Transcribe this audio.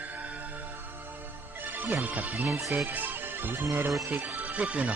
Die haben Kabinensex, Busenerotik, wir führen.